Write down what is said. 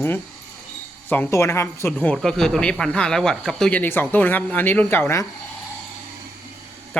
สองตัวนะครับ สุดโหดก็คือตัวนี้1,500 วัตต์กับตู้เย็นอีก 2 ตู้นะครับ อันนี้รุ่นเก่านะ